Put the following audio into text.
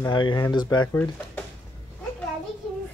Now your hand is backward. Look, Daddy, can you